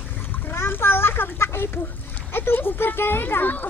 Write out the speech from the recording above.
Rampalla kam ta ipu. Etu kuper.